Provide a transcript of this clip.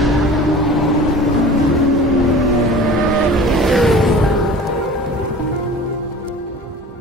(no speech)